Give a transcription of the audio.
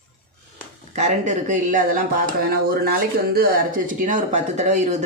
Current இருக்குது இல்லை அதெல்லாம் பார்க்க வேணாம். ஒரு நாளைக்கு வந்து அரைச்சி வச்சுட்டிங்கன்னா ஒரு 10 தடவை 20.